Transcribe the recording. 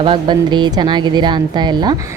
ಯಾವಾಗ ಬಂದ್ರಿ, ಚೆನ್ನಾಗಿದ್ದೀರಾ ಅಂತ ಎಲ್ಲ.